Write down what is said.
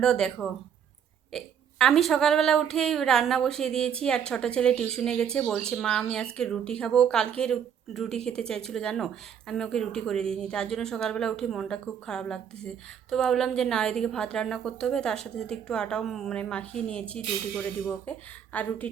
দেখো, আমি সকালবেলা উঠেই রান্না বসিয়ে দিয়েছি, আর ছোটো ছেলে টিউশনে গেছে, বলছে মা আমি আজকে রুটি খাবো। কালকে রুটি খেতে চাইছিল জানো, আমি ওকে রুটি করে দিইনি, তার জন্য সকালবেলা উঠে মনটা খুব খারাপ লাগতেছে। তো ভাবলাম যে না, এদিকে ভাত রান্না করতে হবে, তার সাথে সাথে একটু আটাও মানে মাখিয়ে নিয়েছি, রুটি করে দিব ওকে। আর রুটি।